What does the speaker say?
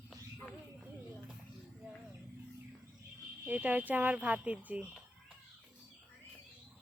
এটা হচ্ছে আমার ভাতিজি।